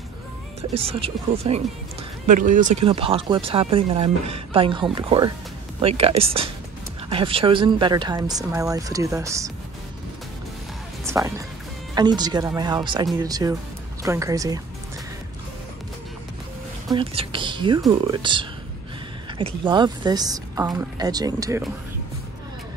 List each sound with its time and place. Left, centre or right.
0.6 s speech: centre
11.1 s speech: centre
16.9 s speech: centre